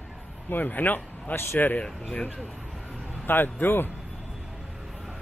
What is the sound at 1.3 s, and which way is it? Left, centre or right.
Speech, left.